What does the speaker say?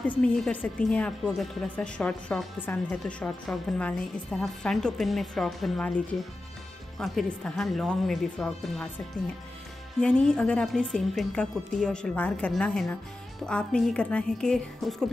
इसमें ये कर सकती हैं, आपको अगर थोड़ा सा शॉर्ट फ्रॉक पसंद है तो शॉर्ट फ्रॉक बनवा लें, इस तरह फ्रंट ओपन में फ़्रॉक बनवा लीजिए और फिर इस तरह लॉन्ग में भी फ़्रॉक बनवा सकती हैं। यानी अगर आपने सेम प्रिंट का कुर्ती और शलवार करना है ना, तो आपने ये करना है कि उसको।